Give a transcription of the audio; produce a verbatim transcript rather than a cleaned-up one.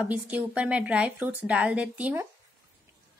अब इसके ऊपर मैं ड्राई फ्रूट्स डाल देती हूँ।